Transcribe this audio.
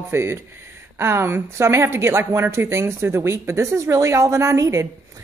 Food. So I may have to get like one or two things through the week, but this is really all that I needed.